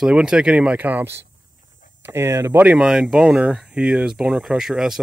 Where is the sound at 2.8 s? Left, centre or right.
Centre.